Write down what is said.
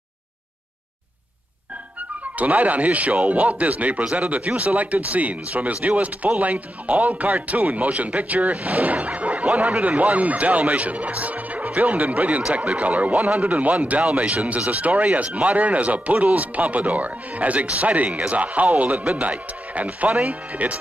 Tonight on his show, Walt Disney presented a few selected scenes from his newest full-length, all-cartoon motion picture, 101 Dalmatians. Filmed in brilliant Technicolor, 101 Dalmatians is a story as modern as a poodle's pompadour, as exciting as a howl at midnight, and funny, it's